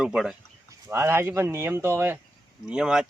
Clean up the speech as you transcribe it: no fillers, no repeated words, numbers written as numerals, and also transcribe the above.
પડે. વાત સાચી, પણ નિયમ તો હવે. નિયમ.